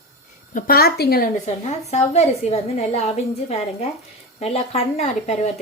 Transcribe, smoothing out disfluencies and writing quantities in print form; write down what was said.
இப்போ பார்த்தீங்கன்னு சொன்னால் சவ்வரிசி வந்து நல்லா அவிஞ்சு பாருங்க, நல்லா கண்ணாடி பருவத்துக்கு.